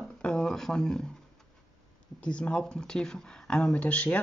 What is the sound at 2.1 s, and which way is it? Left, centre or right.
Speech, centre.